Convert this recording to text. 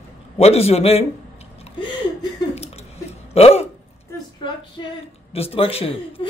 What is your name? Huh? Destruction. Destruction.